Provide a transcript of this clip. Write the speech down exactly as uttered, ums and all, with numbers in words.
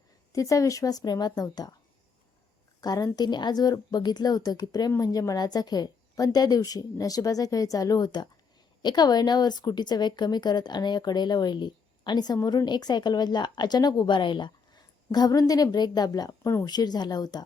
तिचा विश्वास प्रेमात नव्हता, कारण तिने आजवर बघितलं होतं की प्रेम म्हणजे मनाचा खेळ. पण त्या दिवशी नशिबाचा खेळ चालू होता. एका वळणावर स्कूटीचा वेग कमी करत अनया कडेला वळली आणि समोरून एक सायकलवाला अचानक उभा राहिला. घाबरून तिने ब्रेक दाबला, पण उशीर झाला होता.